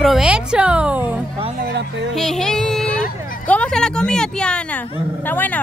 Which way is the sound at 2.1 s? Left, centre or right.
Centre.